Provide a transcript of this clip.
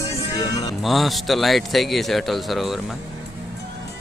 એ હમણાં મસ્ત લાઇટ થઈ ગઈ છે અટલ સરોવરમાં.